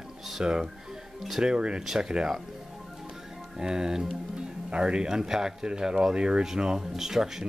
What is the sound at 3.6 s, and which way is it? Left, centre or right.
Speech, centre.